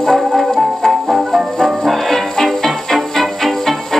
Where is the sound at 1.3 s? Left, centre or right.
Centre.